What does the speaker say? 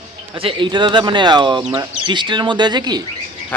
আচ্ছা, এইটা দাদা মানে ক্রিস্টালের মধ্যে আছে কি?